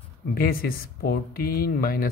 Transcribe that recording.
Base is 14 minus.